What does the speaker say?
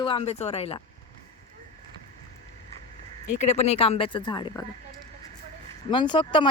आंबे चोरायला. इकडे पण एक आंब्याचं झाड आहे बघा. मनसोक्त.